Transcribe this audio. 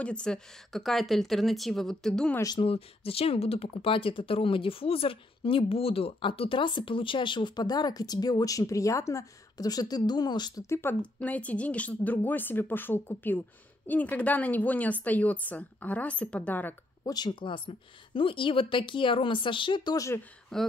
Находится какая-то альтернатива. Вот ты думаешь, ну зачем я буду покупать этот аромадиффузор? Не буду. А тут раз и получаешь его в подарок, и тебе очень приятно, потому что ты думал, что ты на эти деньги что-то другое себе пошел купил. И никогда на него не остается. А раз и подарок. Очень классно. Ну и вот такие аромасаше тоже.